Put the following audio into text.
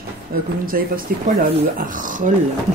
Que je ne savais pas c'était quoi là, le Arol.